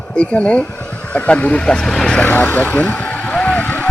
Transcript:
এখানে একটা গ্রুপ কাজ করতেছে। আর দেখেন।